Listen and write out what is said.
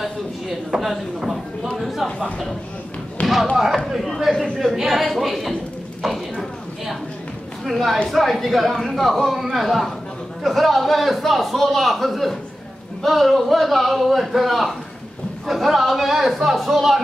To bijêrno, lajê mi baqil. Tornê mi zaf baqil o. Allah her şey. Ya, ez peyjeno, peyjeno. Ya. Bismillah, say digaram ninga xo meda. Ti xirabe esta sola Xizir. Bero wedaro werte ra. Ti xirabe esta sola.